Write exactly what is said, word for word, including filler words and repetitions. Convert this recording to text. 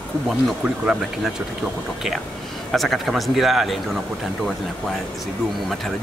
Kubwa mno kuliko labda kinachotakiwa kutokea. Sasa katika mazingira yale ndio unakuta ndoa zinakuwa zidumu, matarajio.